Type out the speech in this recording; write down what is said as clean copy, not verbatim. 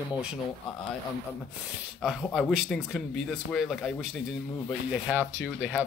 Emotional. I wish things couldn't be this way. Like, I wish they didn't move, but they have to. They have.